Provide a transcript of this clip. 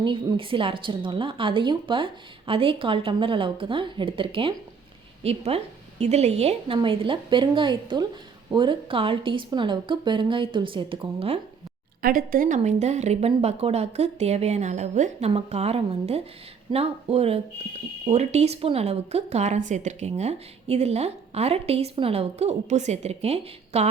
மிக்சியில் அரைச்சிருந்தோம்ல, அதையும் இப்போ அதே 1/4 டம்ளர் அளவுக்கு தான் எடுத்திருக்கேன். இப்போ இதுலேயே நம்ம இதில் பெருங்காயத்தூள் ஒரு 1/4 டீஸ்பூன் அளவுக்கு பெருங்காயத்தூள் சேர்த்துக்கோங்க. அடுத்து நம்ம இந்த ரிப்பன் பக்கோடாவுக்கு தேவையான அளவு நம்ம காரம் வந்து நான் ஒரு டீஸ்பூன் அளவுக்கு காரம் சேர்த்துருக்கேங்க. இதில் அரை டீஸ்பூன் அளவுக்கு உப்பு சேர்த்துருக்கேன்.